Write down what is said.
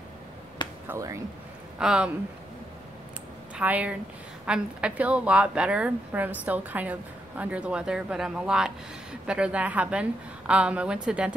Coloring. Tired. I feel a lot better, but I'm still kind of under the weather, but I'm a lot better than I have been. I went to the dentist.